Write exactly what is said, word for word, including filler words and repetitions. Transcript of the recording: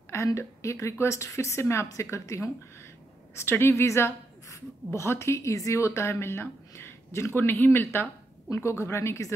And एक request फिर से मैं आपसे करती हूँ, स्टडी वीज़ा बहुत ही इजी होता है मिलना। जिनको नहीं मिलता उनको घबराने की।